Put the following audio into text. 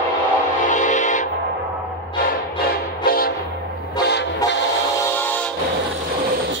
(no speech)